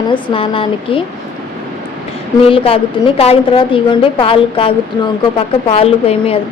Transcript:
స్నానానికి నీళ్ళు కాగుతున్నాయి. కాగిన తర్వాత ఇగోండి పాలు కాగుతున్నాయి. ఇంకో పక్క పాలు పొయ్యి మీద.